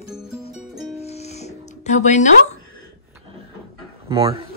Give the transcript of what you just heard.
¿Está bueno? More.